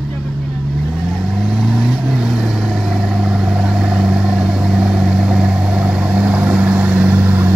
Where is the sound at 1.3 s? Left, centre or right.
Centre.